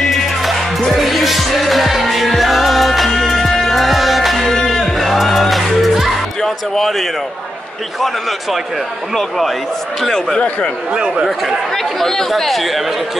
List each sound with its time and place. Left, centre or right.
0.4 s music: centre
6.4 s speech: centre
10.0 s speech: centre
10.9 s speech: right
11.2 s speech: centre